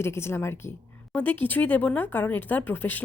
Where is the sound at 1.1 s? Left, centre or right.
Left.